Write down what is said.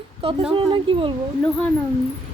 কথা শোনো না, কি বলবো? লোহানন্দ।